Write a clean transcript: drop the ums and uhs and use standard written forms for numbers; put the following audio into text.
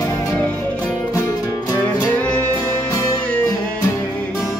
Hey, hey.